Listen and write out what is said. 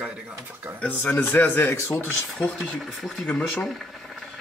Geil, Digga, einfach geil. Es ist eine sehr, sehr exotisch, fruchtige Mischung.